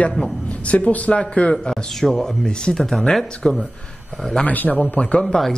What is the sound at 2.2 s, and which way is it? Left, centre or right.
Speech, centre.